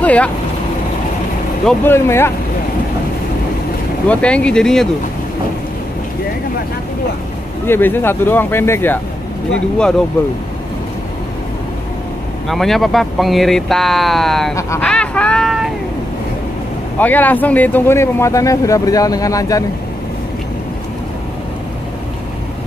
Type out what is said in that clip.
Ya. Double ini ya. Dua tangki jadinya tuh. Biasanya kan satu doang. Iya, biasanya satu doang pendek ya. Ini dua double. Namanya apa, Pak? Pengiritan. Ahai. Oke, langsung ditunggu nih, pemuatannya sudah berjalan dengan lancar nih.